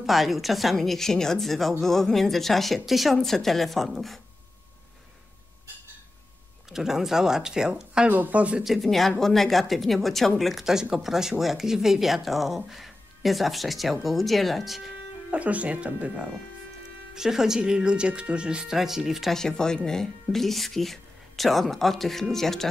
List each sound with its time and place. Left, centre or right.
0.0 s speech: centre
6.7 s speech: centre
8.6 s speech: centre
15.3 s speech: centre
19.3 s speech: centre